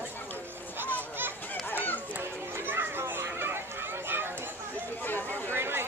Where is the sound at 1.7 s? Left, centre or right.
Left.